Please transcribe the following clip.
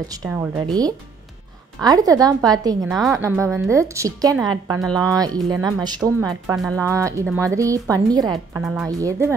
வச்சுட்டேன் ஆல்ரெடி. அடுத்ததான் பார்த்தீங்கன்னா நம்ம வந்து சிக்கன் ஆட் பண்ணலாம், இல்லைன்னா மஷ்ரூம் ஆட் பண்ணலாம், இது மாதிரி பன்னீர் ஆட் பண்ணலாம். எது.